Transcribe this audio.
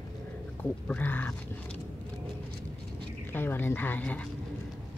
กุหลาบ ใกล้วาเลนไทน์แล้ว